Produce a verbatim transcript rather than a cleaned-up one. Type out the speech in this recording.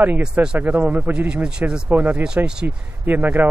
Sparing jest też, tak wiadomo, my podzieliliśmy dzisiaj zespoły na dwie części. Jedna grała